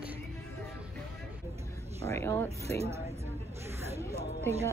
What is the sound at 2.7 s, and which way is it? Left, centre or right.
Speech, centre.